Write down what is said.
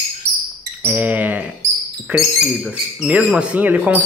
crescidas. Mesmo assim, ele consegue.